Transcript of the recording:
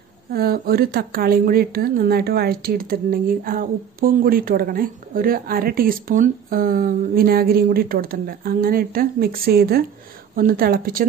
ഒരു തക്കാളിയും കൂടി ഇട്ട് നന്നായിട്ട് വഴറ്റിയെടുത്തിട്ടുണ്ടെങ്കിൽ ആ ഉപ്പും കൂടി ഇട്ട് കൊടുക്കണേ. ഒരു അര ടീസ്പൂൺ വിനാഗിരിയും കൂടി ഇട്ട് കൊടുത്തിട്ടുണ്ട്. അങ്ങനെ ഇട്ട് മിക്സ് ചെയ്ത് ഒന്ന് തിളപ്പിച്ച്.